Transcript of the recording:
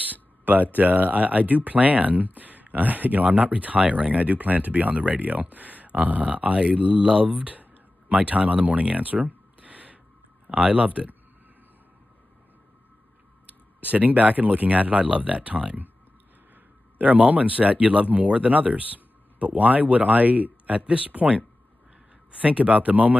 But I do plan, I'm not retiring. I do plan to be on the radio. I loved my time on The Morning Answer. I loved it. Sitting back and looking at it, I loved that time. There are moments that you love more than others. But why would I, at this point, think about the moment